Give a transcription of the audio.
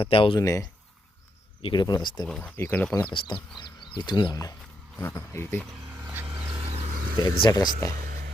त्या बाजूने आहे. इकडे पण रस्ता आहे बघा, इकडनं पण रस्ता. इथून जाऊया. हां, इथे इथे एक्झॅक्ट रस्ता आहे.